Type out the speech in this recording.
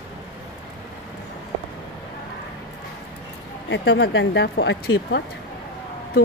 Ito maganda for a teapot.